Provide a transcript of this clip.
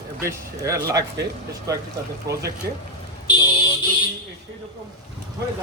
বেশ লাগবে বেশ কয়েকটি তাদের প্রজেক্টে। তো যদি সেই রকম হয়ে যায়।